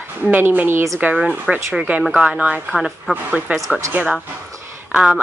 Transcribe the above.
Many, many years ago, when Retrogamer Guy and I kind of probably first got together.